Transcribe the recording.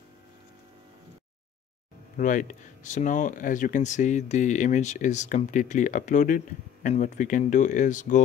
Right, so now as you can see, the image is completely uploaded, and what we can do is go